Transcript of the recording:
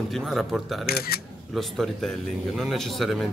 Continuare a portare lo storytelling, non necessariamente.